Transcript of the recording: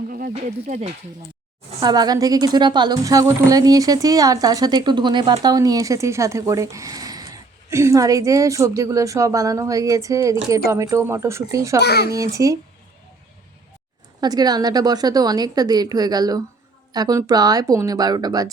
আর বাগান থেকে কিছুটা পালং শাকও তুলে নিয়ে এসেছি, আর তার সাথে একটু ধনে পাতাও নিয়ে এসেছি সাথে করে। আর এই যে সবজিগুলো সব বানানো হয়ে গিয়েছে, এদিকে টমেটো মটরশুঁটি সব নিয়ে নিয়েছি। আজকে রান্নাটা বসাতে অনেকটা লেট হয়ে গেল, এখন প্রায় 11:45 বাজে।